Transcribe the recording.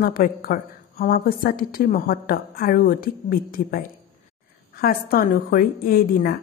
পক্ষৰ অমাৱস্যা তিথিৰ মহত্ব আৰু অধিক বৃদ্ধি পায়। শাস্ত্ৰ অনুসৰি এই দিনা।